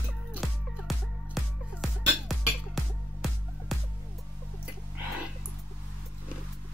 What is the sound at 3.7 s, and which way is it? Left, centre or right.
Music, centre.